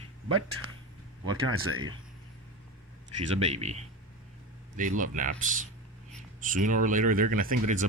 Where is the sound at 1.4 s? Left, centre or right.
Right.